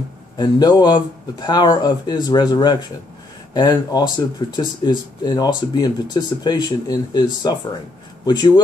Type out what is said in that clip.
and know of the power of his resurrection, and also be in participation in his suffering, which you will.